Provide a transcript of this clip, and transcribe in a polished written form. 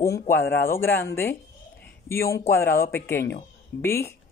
Un cuadrado grande y un cuadrado pequeño. Big.